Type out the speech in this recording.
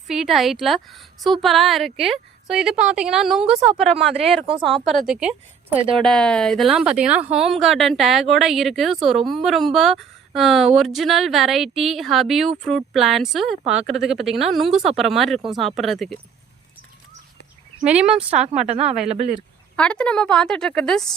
Feet ஹைட்டில் சூப்பராக இருக்குது. ஸோ இது பார்த்தீங்கன்னா நுங்கு சாப்பிட்ற மாதிரியே இருக்கும் சாப்பிட்றதுக்கு. ஸோ இதோட இதெல்லாம் பார்த்தீங்கன்னா ஹோம் கார்டன் டேக்கோட இருக்குது. ஸோ ரொம்ப ரொம்ப ஒரிஜினல் வெரைட்டி ஹபியூ ஃப்ரூட் பிளான்ட்ஸு. பார்க்குறதுக்கு பார்த்தீங்கன்னா நுங்கு சாப்பிட்ற மாதிரி இருக்கும் சாப்பிட்றதுக்கு. மினிமம் ஸ்டாக் மட்டும்தான் அவைலபிள் இருக்குது. அடுத்து நம்ம பார்த்துட்டு இருக்கிறது.